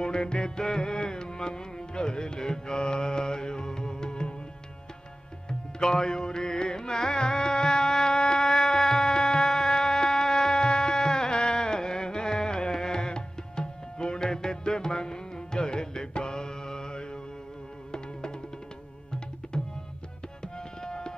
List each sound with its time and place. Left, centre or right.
0.0 s music: left
5.5 s music: centre
19.4 s music: left
20.5 s tabla: centre